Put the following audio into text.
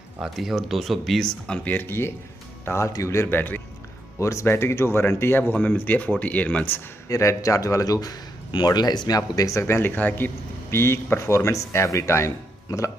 आती है और 220 एम्पियर की ये टाल ट्यूबुलर बैटरी। और इस बैटरी की जो वारंटी है वो हमें मिलती है 48 मंथ्स। ये रेड चार्ज वाला जो मॉडल है इसमें आपको देख सकते हैं लिखा है कि peak performance every time, मतलब।